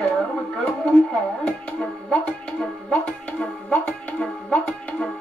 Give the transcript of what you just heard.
Girl with golden hair, with locks, with locks, with locks, with locks, with.